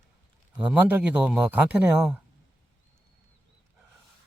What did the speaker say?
만들기도 뭐 간편해요.